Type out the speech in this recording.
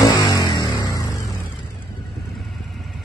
(no speech)